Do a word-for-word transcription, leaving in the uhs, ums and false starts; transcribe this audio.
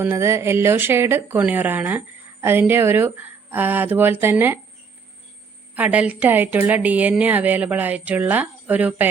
പോകുന്നത് yellow shade കൊണിയറാണ്. അതിന്റെ ഒരു അതുപോലെ തന്നെ അഡൽട്ടായിട്ടുള്ള D N A available ആയിട്ടുള്ള ഒരു.